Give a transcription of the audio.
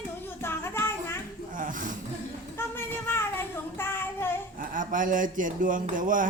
หนูอยู่ต่อก็ได้นะ อ่า ก็ไม่ได้ว่าอะไรหลวงตาเลย อ่ะไปเลย7 ดวงแต่ว่า